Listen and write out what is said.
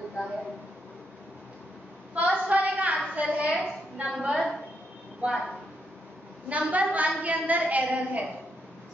मिलता है। फर्स्ट वाले का आंसर है नंबर 1। नंबर 1 के अंदर एरर है।